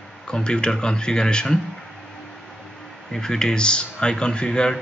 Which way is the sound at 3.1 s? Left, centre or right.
Centre.